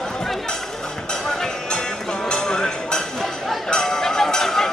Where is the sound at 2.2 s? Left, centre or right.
Centre.